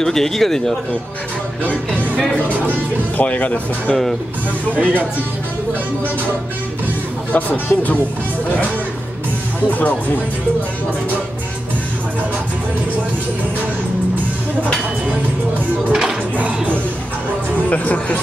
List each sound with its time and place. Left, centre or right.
0.0 s speech: centre
3.2 s speech: left
4.7 s speech: right
7.3 s speech: left
9.7 s speech: left
15.9 s music: centre
16.3 s speech: right
17.6 s speech: left